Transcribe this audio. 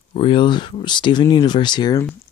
Real Steven Universe here.